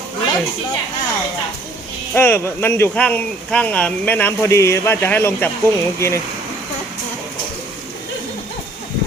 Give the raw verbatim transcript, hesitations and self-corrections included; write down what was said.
เออ มันอยู่ข้างข้างอ่าแม่น้ำพอดีว่าจะให้ลงจับกุ้งเมื่อกี้นี่